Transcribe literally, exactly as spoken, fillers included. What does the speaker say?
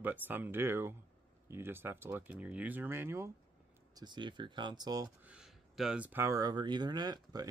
But some do. You just have to look in your user manual to see if your console does power over Ethernet. But